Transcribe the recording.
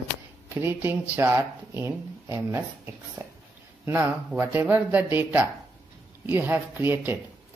Creating chart in MS Excel. Now whatever the data you have created,